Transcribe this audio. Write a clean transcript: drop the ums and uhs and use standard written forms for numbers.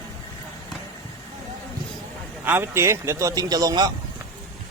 พี่ตีเดี๋ยวตัวจริงจะลงแล้ว